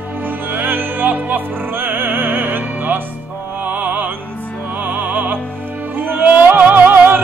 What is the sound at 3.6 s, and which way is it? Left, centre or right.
Music, right.